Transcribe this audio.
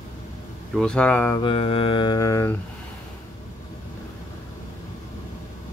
요 사람은.